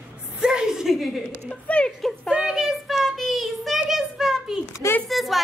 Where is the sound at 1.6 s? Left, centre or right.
Centre.